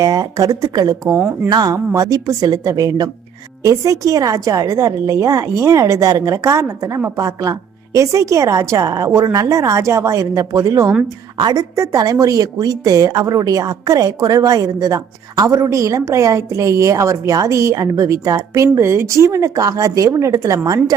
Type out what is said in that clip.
கருத்துக்களுக்கும் நாம் மதிப்பு செலுத்த வேண்டும். எசேக்கியா ராஜா அழுதார் இல்லையா? ஏன் அழுதாருங்கிற காரணத்தை நம்ம பார்க்கலாம். எசேக்கியா ராஜா ஒரு நல்ல ராஜாவா இருந்த போதிலும் அடுத்த தலைமுறையை குறித்து அவருடைய அக்கறை குறைவா இருந்ததாம். அவருடைய இளம் பிராயத்திலேயே அவர் வியாதியை அனுபவித்தார். பின்பு ஜீவனுக்காக தேவனிடத்துல மன்ற